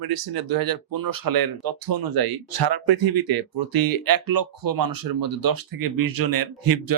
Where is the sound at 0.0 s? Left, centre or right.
Right.